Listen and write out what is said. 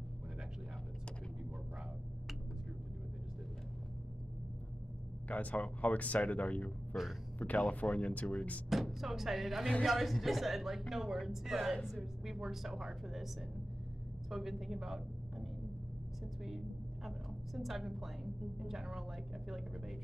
When it actually happened. So I couldn't be more proud of this group to do what they just did tonight. Guys, how excited are you for California in 2 weeks? So excited. I mean, we obviously just said, like, no words, but we've worked so hard for this, and it's what we've been thinking about, I mean, since I don't know, since I've been playing in general, like, I feel like everybody